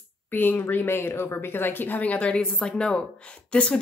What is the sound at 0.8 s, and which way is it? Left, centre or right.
A woman's voice, left.